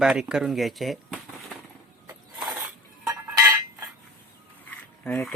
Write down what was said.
बारीक करून घ्यायचे आहे. आणि.